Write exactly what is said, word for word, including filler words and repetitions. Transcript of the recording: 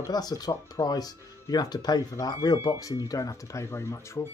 But that's the top price. You're gonna have to pay for that. Real boxing, you don't have to pay very much for.